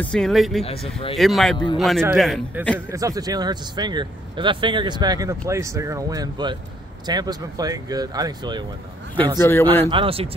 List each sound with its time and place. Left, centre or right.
0.0 s a man's voice: centre
2.9 s speech: centre
9.4 s speech: centre
9.8 s speech: right